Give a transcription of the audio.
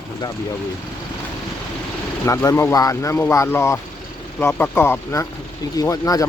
Honda BRV นัดไว้เมื่อวานนะ เมื่อวานรอประกอบนะ จริงๆว่าน่าจะ